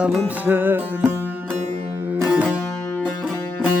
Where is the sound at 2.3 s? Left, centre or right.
Centre.